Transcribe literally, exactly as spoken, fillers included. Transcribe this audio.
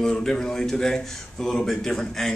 A little differently today, with a little bit different angle.